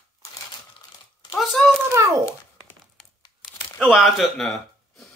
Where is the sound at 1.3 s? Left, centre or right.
Centre.